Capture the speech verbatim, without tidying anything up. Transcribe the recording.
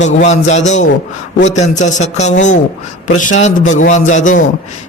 भगवान जाधव व त्यांचा सख्खा भाऊ प्रशांत भगवान जाधव.